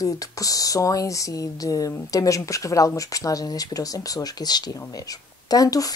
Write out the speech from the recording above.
De possessões e de até mesmo para escrever algumas personagens inspirou-se em pessoas que existiram mesmo. Tanto o